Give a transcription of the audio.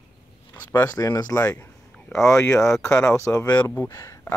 Especially in this light. All your cutouts are available.